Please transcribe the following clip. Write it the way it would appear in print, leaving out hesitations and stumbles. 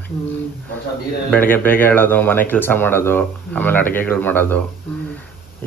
ಬೆಳಗ್ಗೆ ಬೇಗ ಹೇಳೋದು, ಮನೆ ಕೆಲಸ ಮಾಡೋದು, ಆಮೇಲೆ ಅಡುಗೆಗಳು ಮಾಡೋದು.